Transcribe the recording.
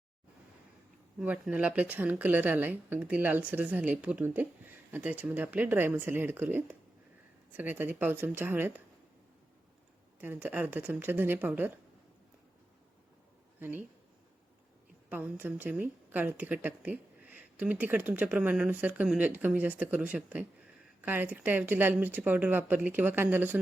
वाटणाला आपला छान कलर आला आहे, अगदी लालसर झाले पूर्ण ते. आता याच्यामध्ये आपले ड्राय मसाले ॲड करूयात. सगळ्यात आधी पाव चमचा हळद, त्यानंतर अर्धा चमचा धने पावडर आणि पाऊण चमचा मी काळं तिखट टाकते. तुम्ही तिखट तुमच्या प्रमाणानुसार कमी कमी जास्त करू शकताय. काळ्या तिखटाऐवजी लाल मिरची पावडर वापरली किंवा कांदा लसूण.